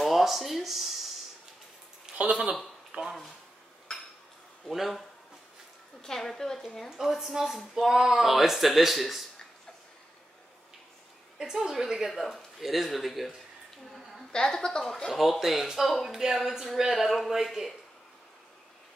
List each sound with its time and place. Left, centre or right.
0.0 s speech: centre
2.1 s a sound: centre
2.9 s speech: centre
4.6 s speech: centre
6.0 s a woman's voice: centre
6.9 s speech: centre
11.3 s speech: centre
12.1 s speech: centre
14.3 s a woman's voice: centre
15.0 s speech: centre